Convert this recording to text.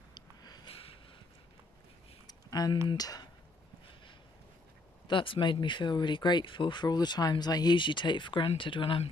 And that's made me feel really grateful for all the times I usually take for granted when I'm